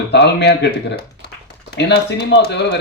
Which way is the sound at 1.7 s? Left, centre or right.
Left.